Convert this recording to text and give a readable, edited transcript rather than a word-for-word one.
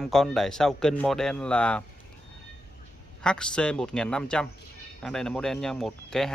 Con đẩy sau kinh model là HC 1500. Đây là model nha, một cái.